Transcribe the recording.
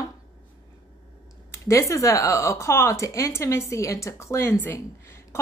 This is a call to intimacy and to cleansing.